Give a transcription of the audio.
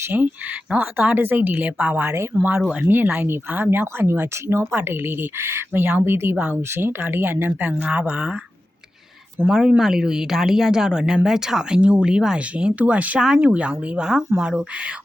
ရှင်နော်အသားတစိတ်တွေလည်းပါပါတယ်မမတို့အမြင့်လိုင်းတွေပါ။မြောက်ခွညူကချီနောပါတိတ်လေးတွေမရောင်းပေးသေးပါဘူးရှင်ဒါလေးကနံပါတ်5ပါ။မမတို့ညီမလေးတို့ရေဒါလေးကကြတော့နံပါတ်6အညိုလေးပါရှင်။ သူကရှားညိုရောင်လေးပါမမတို့။